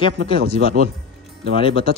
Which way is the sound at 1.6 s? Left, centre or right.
Centre.